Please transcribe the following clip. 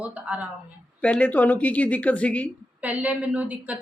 بہت آرام ہے۔ پہلے تہانوں کی کی دقت سیگی؟ پہلے مینوں دقت۔